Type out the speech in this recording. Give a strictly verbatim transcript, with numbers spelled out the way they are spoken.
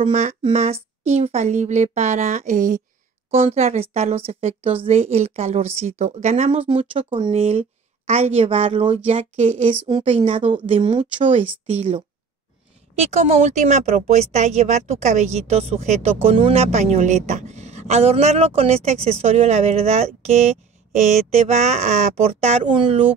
Más infalible para eh, contrarrestar los efectos del calorcito. Ganamos mucho con él al llevarlo, ya que es un peinado de mucho estilo. Y como última propuesta, llevar tu cabellito sujeto con una pañoleta. Adornarlo con este accesorio, la verdad que eh, te va a aportar un look.